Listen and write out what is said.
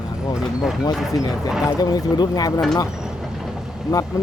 เว้าเล่นเว้าหัวซื่อๆ เนี่ย เสียตายจังมันสิหลุดง่ายปานนั้นเนาะ น็อตมัน